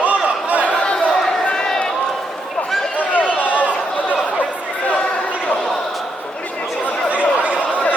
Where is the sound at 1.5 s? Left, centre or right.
Centre.